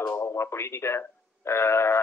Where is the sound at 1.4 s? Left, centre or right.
Left.